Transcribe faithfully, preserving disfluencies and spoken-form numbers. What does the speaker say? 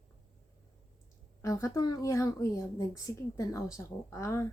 Ang katong iyahang uyab nagsigig tan-aw sa akoa.